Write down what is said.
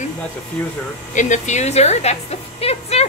That's a fuser. In the fuser. That's the fuser.